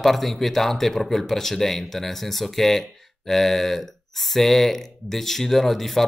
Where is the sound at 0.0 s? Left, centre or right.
Centre.